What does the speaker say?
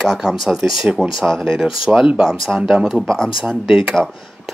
ከ59 ሴኮንድ ሰዓት ላይ ደርሷል። በ51 ዓመቱ በ51 ደቂቃ።